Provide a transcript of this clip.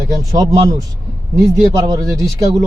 দেখেন সব মানুষ নিচ দিয়ে পারাপার, যে রিক্সাগুলো।